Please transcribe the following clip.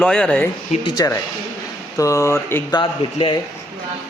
Lawyer आहे, ही teacher आहे. तर एकदा भेटले आहे.